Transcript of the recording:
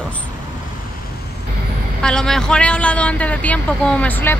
A lo mejor he hablado antes de tiempo, como me suele